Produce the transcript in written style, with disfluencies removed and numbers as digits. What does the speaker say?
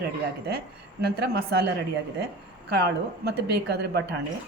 ರೆಡಿಯಾಗಿದೆ. ನಂತರ ಮಸಾಲ ರೆಡಿಯಾಗಿದೆ. ಕಾಳು ಮತ್ತು ಬೇಕಾದರೆ ಬಟಾಣಿ.